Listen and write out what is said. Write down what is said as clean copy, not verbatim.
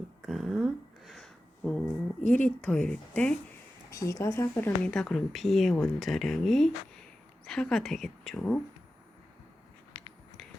그러니까 2리터일 때 B가 4g이다. 그럼 B의 원자량이 4가 되겠죠.